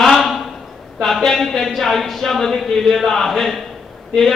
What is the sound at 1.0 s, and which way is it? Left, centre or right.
A man's voice, centre.